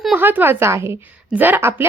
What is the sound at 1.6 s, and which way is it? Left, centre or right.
Speech, right.